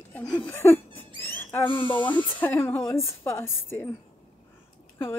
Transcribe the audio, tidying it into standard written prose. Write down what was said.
I remember one time I was fasting.